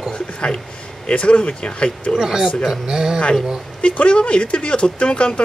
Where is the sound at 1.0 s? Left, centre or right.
Left.